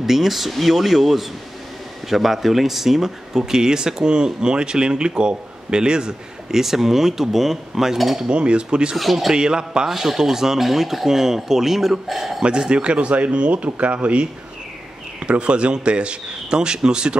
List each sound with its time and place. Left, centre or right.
0.0 s speech: centre
6.6 s speech: centre
8.3 s a man's voice: right
8.9 s speech: centre
9.3 s a man's voice: centre
9.8 s speech: centre
12.4 s a man's voice: right